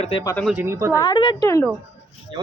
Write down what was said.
పెడితే పతంగులు చినిగిపోతాయి. వాడు పెట్టిండు.